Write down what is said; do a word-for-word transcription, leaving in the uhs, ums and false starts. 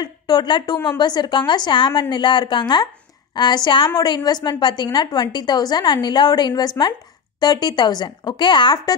டோட்டலாக two members இருக்காங்க, Sham and நிலா இருக்காங்க. ஷாமோட இன்வெஸ்ட்மெண்ட் பார்த்தீங்கன்னா twenty thousand and நிலாவோட investment thirty thousand. Okay, after.